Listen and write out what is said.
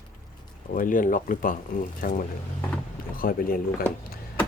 เอาไว้เลื่อนล็อกหรือเปล่าช่างมันเถอะเดี๋ยวค่อยไปเรียนรู้กัน